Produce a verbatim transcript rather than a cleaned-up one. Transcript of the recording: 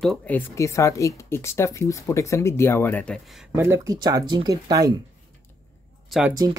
तो इसके साथ एक extra fuse protection भी दिया हुआ रहता है, मतलब कि चार्जिंग के टाइम चार्जिंग।